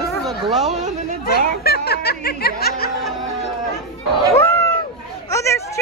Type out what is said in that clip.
This is a glowing in the dark party. Yeah. Woo! Oh, there's two.